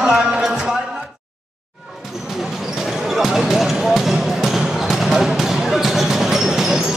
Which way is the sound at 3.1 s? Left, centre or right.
Centre.